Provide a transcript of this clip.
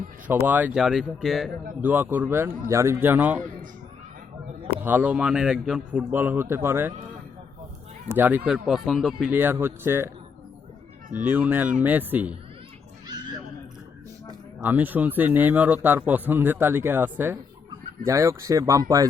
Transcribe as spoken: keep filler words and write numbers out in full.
সবাই জারিফকে দোয়া করবেন, জারিফ যেন ভালো মানের একজন ফুটবলার হতে পারে। জারিফের পছন্দ প্লেয়ার হচ্ছে লিওনেল মেসি। আমি শুনছি নেইমারও তার পছন্দের তালিকায় আছে। যাই হোক, সে বাম পায়ে।